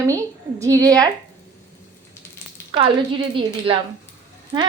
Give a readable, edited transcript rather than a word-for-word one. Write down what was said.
আমি জিরে আর কালো জিরে দিয়ে দিলাম। হ্যাঁ।